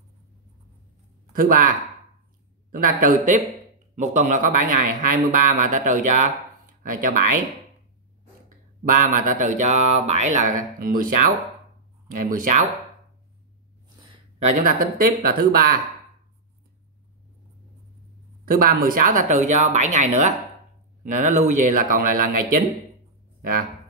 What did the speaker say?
Thứ ba chúng ta trừ tiếp, một tuần là có 7 ngày, 23 mà ta trừ cho 7, 3 mà ta trừ cho 7 là 16, ngày 16. Rồi chúng ta tính tiếp là thứ ba. Thứ ba 16 ta trừ cho 7 ngày nữa là nó lưu về là còn lại là ngày 9.